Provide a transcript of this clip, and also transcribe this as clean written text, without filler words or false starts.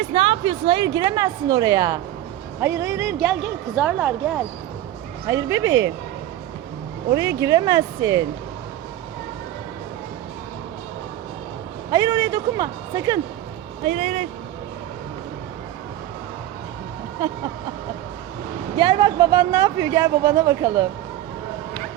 Ne yapıyorsun? Hayır, giremezsin oraya. Hayır hayır hayır, gel gel, kızarlar, gel. Hayır bebeğim. Oraya giremezsin. Hayır, oraya dokunma sakın. Hayır hayır hayır. Gel bak baban ne yapıyor? Gel babana bakalım.